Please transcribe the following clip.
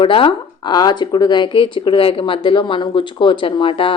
కూడా ఆ చిక్కుడుకాయకి చిక్కుడుకాయకి మధ్యలో మనం గుచ్చుకోవచ్చు అనమాట.